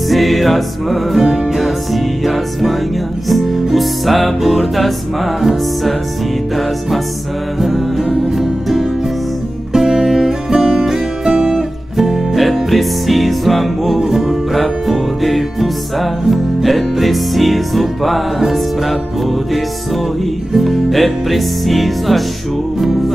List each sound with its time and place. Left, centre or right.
0.1 s music: centre
7.5 s music: centre
10.5 s music: right
11.3 s music: centre
12.0 s music: centre